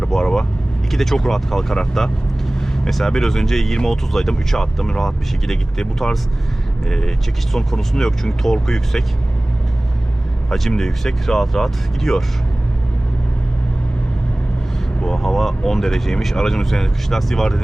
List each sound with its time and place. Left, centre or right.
0.2 s vehicle: centre
0.9 s speech: centre
6.8 s speech: centre
10.5 s speech: centre
15.0 s speech: centre